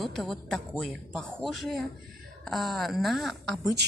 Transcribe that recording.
Что-то вот такое, похожее на обычный.